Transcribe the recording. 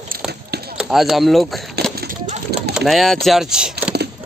आज हम लोग नया चर्च।